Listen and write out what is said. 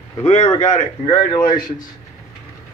Whoever got it, congratulations.